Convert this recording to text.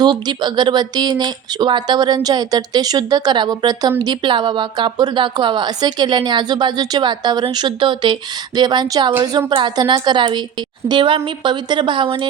धूप, दीप, अगरबत्तीने वातावरण जे आहे तर ते शुद्ध करावं. प्रथम दीप लावावा, कापूर दाखवावा. असे केल्याने आजूबाजूचे वातावरण शुद्ध होते. देवांची आवर्जून प्रार्थना करावी. देवा, मी पवित्र भावने.